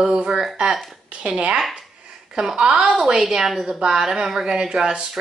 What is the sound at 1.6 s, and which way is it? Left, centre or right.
Speech, centre.